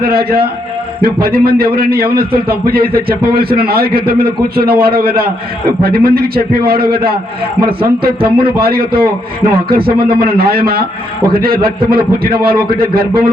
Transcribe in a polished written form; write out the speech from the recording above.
రాజా, నువ్వు 10 మంది ఎవరైనా యవనస్తులు తప్పు చేస్తే చెప్పవలసిన నాయకత్వం మీద కూర్చున్న వాడవు కదా, నువ్వు 10 మందికి చెప్పేవాడవు కదా. మన సొంత తమ్ముడు భార్యతో నువ్వు అక్రమ సంబంధం మన న్యాయమా? ఒకటే రక్తములో పుట్టిన వారు, ఒకటే గర్భములో.